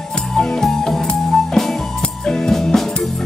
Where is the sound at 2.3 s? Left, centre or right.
Centre.